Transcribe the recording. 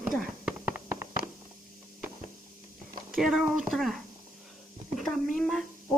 Quiero otra. Esta misma.